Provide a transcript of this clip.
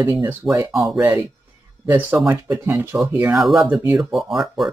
Living this way already. There's so much potential here, and I love the beautiful artwork.